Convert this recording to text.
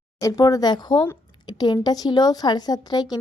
এরপর দেখো ট্রেনটা ছিল 7:30টায়।